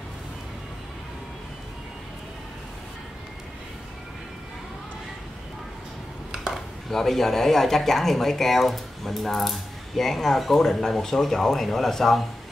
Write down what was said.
Rồi bây giờ để chắc chắn thì mấy keo mình dán cố định lại một số chỗ này nữa là xong.